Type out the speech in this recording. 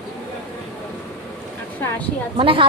880 আছে। মানে।